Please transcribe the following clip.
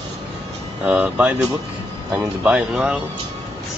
Buy the book, I mean the manual.